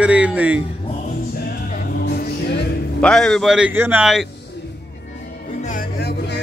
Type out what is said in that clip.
Good evening. Bye, everybody. Good night. Good night. Have a good